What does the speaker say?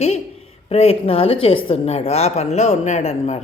ప్రయత్నాలు చేస్తున్నాడు. ఆ పనిలో ఉన్నాడనమాట.